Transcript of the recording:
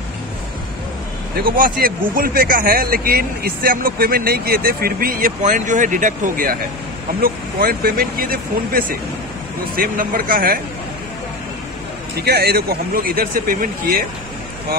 देखो बॉस, ये गूगल पे का है, लेकिन इससे हम लोग पेमेंट नहीं किए थे, फिर भी ये पॉइंट जो है डिडक्ट हो गया है। हम लोग पॉइंट पेमेंट किए थे फोन पे से, तो सेम नंबर का है, ठीक है। ये देखो हम लोग इधर से पेमेंट किए।